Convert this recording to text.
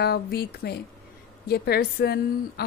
Week में ये person.